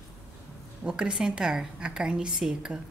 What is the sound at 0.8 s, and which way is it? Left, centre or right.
Speech, centre.